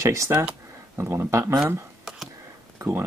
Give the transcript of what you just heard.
Chase there. Another one of Batman. Cool one.